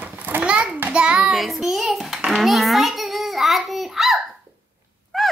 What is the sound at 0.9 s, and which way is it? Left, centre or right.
Child singing, centre.